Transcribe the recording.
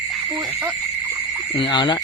เอาละ